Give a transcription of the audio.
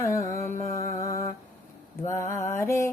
દ્વારે.